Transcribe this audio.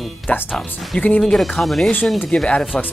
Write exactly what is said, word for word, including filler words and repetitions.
desktops. You can even get a combination to give added flexibility.